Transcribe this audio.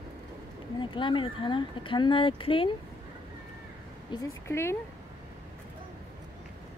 Mana klar med det, Hannah? The Kanna clean? Is this clean?